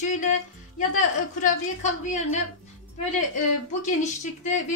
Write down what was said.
Şöyle ya da kurabiye kalıbı yerine böyle bu genişlikte bir